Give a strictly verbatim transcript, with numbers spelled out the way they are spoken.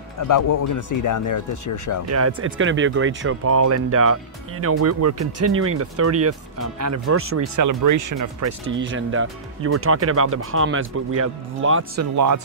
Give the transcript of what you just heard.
about what we're gonna see down there at this year's show. Yeah, it's, it's gonna be a great show, Paul, and uh, you know, we're, we're continuing the thirtieth um, anniversary celebration of Prestige, and uh, you were talking about the Bahamas, but we have lots and lots